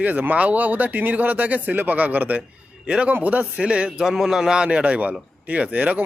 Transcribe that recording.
ঠিক আছে, মা বাবা বোধহয় টিনির ঘরে থাকে, ছেলে পাকা ঘরে থাকে। এরকম বোধহয় ছেলে জন্ম না নেওয়াটাই ভালো, ঠিক আছে। এরকম।